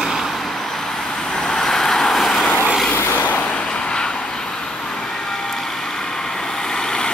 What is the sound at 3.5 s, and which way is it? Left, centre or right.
Vehicle, left.